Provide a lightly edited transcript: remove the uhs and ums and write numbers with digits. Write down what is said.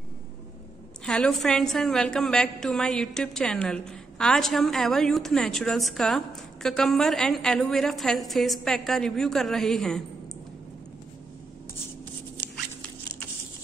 Hello friends and welcome back to my YouTube channel. आज हम ever youth naturals का cucumber and aloe vera face pack का review कर रहे हैं।